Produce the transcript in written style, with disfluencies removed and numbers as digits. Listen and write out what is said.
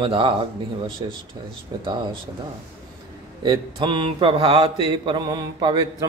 जमदग्निः वसिष्ठः स्मृता सदा। इत्थं प्रभाते परमं पवित्रं।